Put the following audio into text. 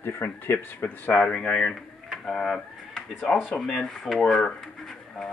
Different tips for the soldering iron. It's also meant for